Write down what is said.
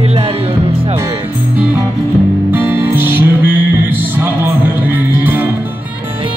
ილარიონ ურსავე. ჩემი საყვარელია.